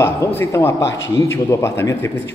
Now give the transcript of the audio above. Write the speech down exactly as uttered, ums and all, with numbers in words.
Vamos então à parte íntima do apartamento, depois a gente